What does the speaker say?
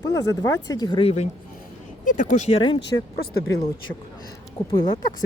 Купила за 20 гривень. І також Яремче, просто брілочок. Купила так.